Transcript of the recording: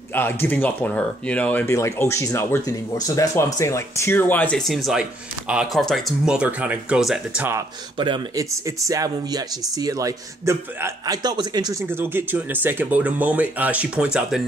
Giving up on her, you know, and being like, oh, she's not worth it anymore. So that's why I'm saying, like, tier-wise, it seems like Karthight's mother kind of goes at the top. But it's sad when we actually see it. Like, I thought was interesting because we'll get to it in a second, but the moment she points out the